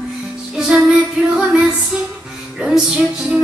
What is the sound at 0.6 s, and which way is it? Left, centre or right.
Female singing, centre.